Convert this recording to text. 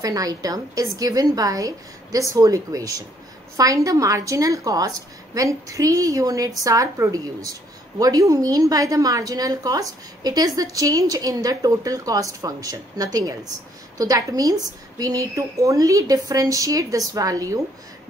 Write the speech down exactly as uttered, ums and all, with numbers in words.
An item is given by this whole equation. Find the marginal cost when three units are produced. What do you mean by the marginal cost? It is the change in the total cost function, nothing else. So that means we need to only differentiate this value.